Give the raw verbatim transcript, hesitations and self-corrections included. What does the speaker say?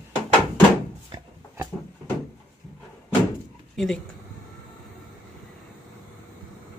ये देख।